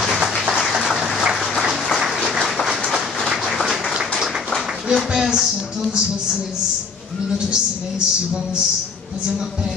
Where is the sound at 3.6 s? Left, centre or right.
Centre.